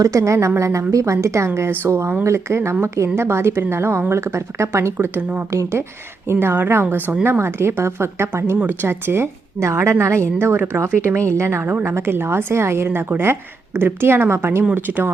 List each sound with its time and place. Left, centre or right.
0.0 s a woman's voice: right
4.9 s a woman's voice: right
5.5 s a woman's voice: right
6.2 s a woman's voice: right
8.5 s speech: right
8.9 s a woman's voice: right
10.6 s a woman's voice: right
11.7 s a woman's voice: right
14.8 s a woman's voice: right